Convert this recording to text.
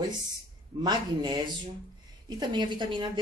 Magnésio e também a vitamina D.